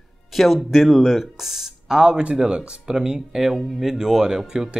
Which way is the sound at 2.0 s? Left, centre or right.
Right.